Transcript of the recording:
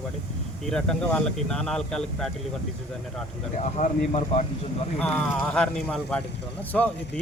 ఈ రకంగా వాళ్ళకి non alcoholic fatty liver disease అనేది రావడం జరుగుతుంది. ఆహార నియమాలు పాటించడం ద్వారా. ఆహార నియమాలు పాటించడం వల్ల. సో.